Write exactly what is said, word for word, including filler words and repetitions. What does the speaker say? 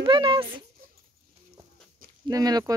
Buenas. De melocotón.